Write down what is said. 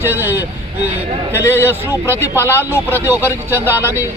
తెలియజేస్తూ ప్రతి ఫలాలు ప్రతి ఒక్కరికి చెందాలని.